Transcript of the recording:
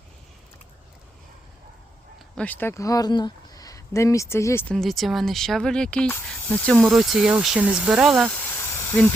Ось так гарно. Де місце є, там дивіться, в мене щавель який. На цьому році я його ще не збирала. Він